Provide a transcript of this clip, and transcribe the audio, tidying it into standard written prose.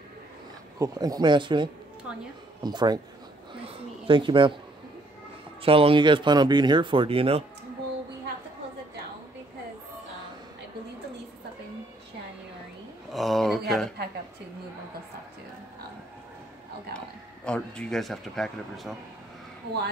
Cool. And may I ask your name? Tanya. I'm Frank. Nice to meet you. Thank you, ma'am. So how long you guys plan on being here for, do you know? Well, we have to close it down because I believe the lease is up in January. And then we have Oh, okay. to pack up to move all the stuff to El Galan. Oh, do you guys have to pack it up yourself? Well,